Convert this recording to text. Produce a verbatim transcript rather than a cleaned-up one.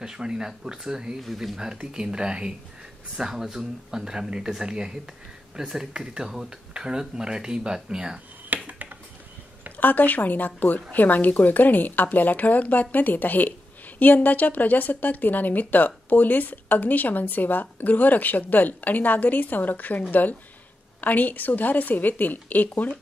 आकाशवाणी नागपूरचं हे विविध भारती केंद्र आहे. सहा वाजून पंधरा मिनिटं झाली आहेत. प्रसारित करीत आहोत ठळक मराठी बातम्या. आकाशवाणी नागपूर, हेमांगी कुलकर्णी आपल्याला ठळक बातम्या देत आहे. यंदाच्या प्रजासत्ताक दिनानिमित्त पोलीस, अग्निशमन सेवा, गृहरक्षक दल आणि नागरी संरक्षण दल आणि सुधार सेवेतील एकूण.